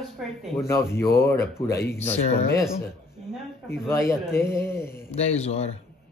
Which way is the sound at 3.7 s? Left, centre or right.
Centre.